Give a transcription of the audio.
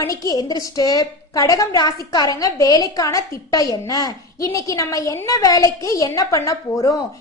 மணிக்கு எந்திரிச்சிட்டு கடகம் ராசிக்காரங்க வேலைக்கான திட்டம் என்ன, இன்னைக்கு நம்ம என்ன வேலைக்கு என்ன பண்ண போறோம்,